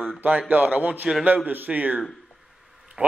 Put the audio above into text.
Thank God. I want you to notice here.